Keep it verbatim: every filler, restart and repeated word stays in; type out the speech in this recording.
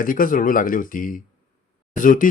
अधिकच रडू लागली होती. ज्योती.